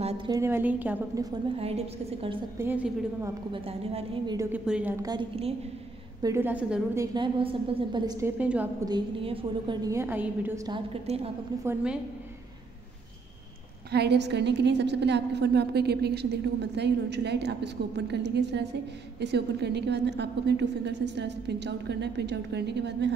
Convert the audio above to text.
बात करने वाले हैं कि आप अपने फ़ोन में हाइड ऐप्स कैसे कर सकते हैं। इसी वीडियो में हम आपको बताने वाले हैं। वीडियो की पूरी जानकारी के लिए वीडियो लास्ट से ज़रूर देखना है। बहुत simple simple step है जो आपको देखनी है, फॉलो करनी है। आइए वीडियो स्टार्ट करते हैं। आप अपने फ़ोन में हाइड ऐप्स करने के लिए सबसे पहले आपके फ़ोन में आपको एक एप्लीकेशन देखने को मिलता है, यूलॉन्चर लाइट। आप इसको ओपन कर लीजिए इस तरह से। इसे ओपन करने के बाद में आपको अपने टू फिंगर से इस तरह से पिंच आउट करना है। पिंच आउट करने के बाद में।